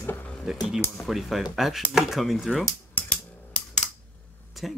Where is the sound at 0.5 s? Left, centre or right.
Centre.